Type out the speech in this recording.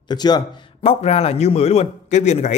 Được chưa? Bóc ra là như mới luôn. Cái viền gáy.